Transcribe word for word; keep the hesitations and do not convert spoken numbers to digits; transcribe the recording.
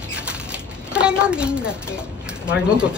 これ飲んでいいんだって。前飲んだ。